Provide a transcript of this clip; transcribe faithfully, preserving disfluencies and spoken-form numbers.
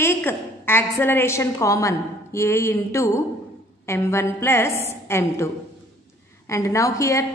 Take acceleration common, A into M one plus M two. And now here.